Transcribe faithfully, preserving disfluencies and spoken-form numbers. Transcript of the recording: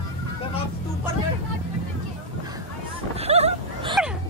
तू ऊपर।